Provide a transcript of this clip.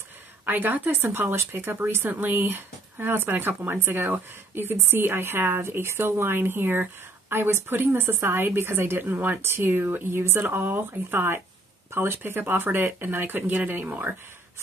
I got this in Polish Pickup recently. Well, it's been a couple months ago. You can see I have a fill line here. I was putting this aside because I didn't want to use it all. I thought Polish Pickup offered it and then I couldn't get it anymore.